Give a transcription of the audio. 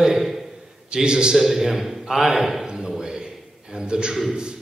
Jesus said to him, I am the way and the truth.